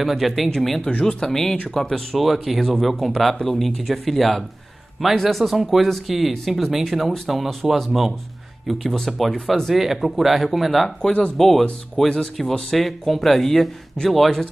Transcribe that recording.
De atendimento justamente com a pessoa que resolveu comprar pelo link de afiliado. Mas essas são coisas que simplesmente não estão nas suas mãos. E o que você pode fazer é procurar recomendar coisas boas, coisas que você compraria de lojas.